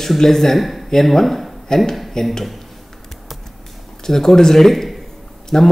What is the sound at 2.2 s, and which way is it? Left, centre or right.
Speech, centre.